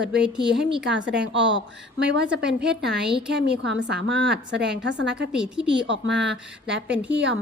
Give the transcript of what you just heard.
ดเวทีให้มีการแสดงออก ไม่ว่าจะเป็นเพศไหนแค่มีความสามารถแสดงทัศนคติที่ดีออกมา และเป็นที่ยอม